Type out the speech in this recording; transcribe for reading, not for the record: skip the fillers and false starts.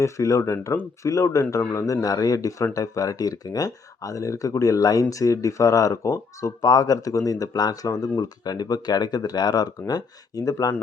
ஃபிலோடென்ட்ரமில் வந்து நிறைய different type variety இருக்குங்க. அதில் இருக்கக்கூடிய லைன்ஸு டிஃபராக இருக்கும். ஸோ பார்க்குறதுக்கு வந்து இந்த பிளான்ட்ஸ்லாம் வந்து உங்களுக்கு கண்டிப்பாக கிடைக்கிறது ரேராக இருக்குங்க. இந்த பிளான்ட்.